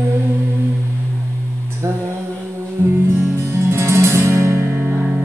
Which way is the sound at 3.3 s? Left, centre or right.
Right.